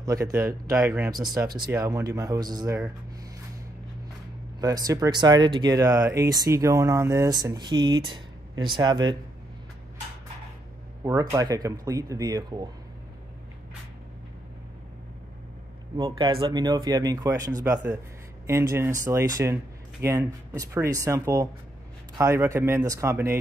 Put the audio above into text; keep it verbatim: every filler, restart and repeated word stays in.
Look at the diagrams and stuff to see how I wanna do my hoses there. But super excited to get, uh, A C going on this and heat, and just have it work like a complete vehicle. Well, guys, let me know if you have any questions about the engine installation. Again, it's pretty simple. Highly recommend this combination.